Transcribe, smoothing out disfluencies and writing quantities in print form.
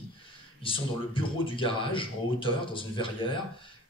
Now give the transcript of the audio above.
Ils sont dans le bureau du garage, en hauteur, dans une verrière.